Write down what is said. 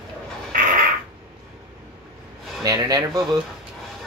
Nanner, nanner, boo boo.